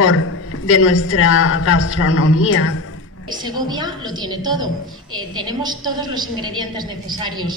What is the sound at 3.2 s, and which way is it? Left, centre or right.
A woman's voice, centre.